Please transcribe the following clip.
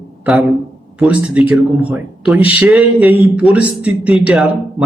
তার পরিস্থিতি কিরকম হয়। তো সে এই পরিস্থিতিটার।